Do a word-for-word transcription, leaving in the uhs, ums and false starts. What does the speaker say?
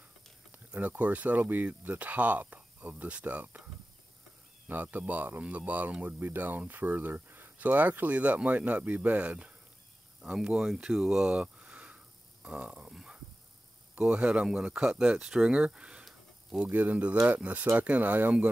And of course that'll be the top of the step, not the bottom. The bottom would be down further. So actually that might not be bad. I'm going to uh, um, go ahead, I'm gonna cut that stringer. We'll get into that in a second. I am gonna